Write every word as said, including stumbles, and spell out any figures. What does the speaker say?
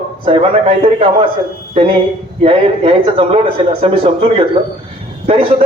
साहेबांना काहीतरी कामं असेल, त्यांनी याय यायचं जमलं नसेल असं मी समजून घेतलं. तरी सुद्धा.